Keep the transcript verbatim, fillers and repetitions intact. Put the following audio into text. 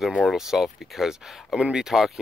Immortal Self, because I'm gonna be talking.